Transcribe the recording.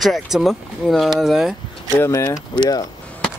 Track to me, you know what I'm saying? Yeah, man, we out.